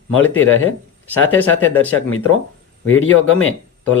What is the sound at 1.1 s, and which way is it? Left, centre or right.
Speech, centre.